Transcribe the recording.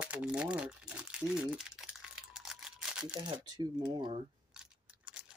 Couple more, I think. I think I have two more.